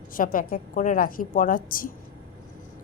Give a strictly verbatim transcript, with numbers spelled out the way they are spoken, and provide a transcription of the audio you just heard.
সব এক এক করে রাখি পরাচ্ছি।